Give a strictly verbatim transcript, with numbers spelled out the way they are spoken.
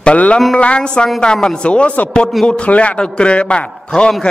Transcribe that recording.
បលឹមឡើងសឹងតែមិនស្រួល សពុតងូតធ្លាក់ទៅក្រេបាតខំ។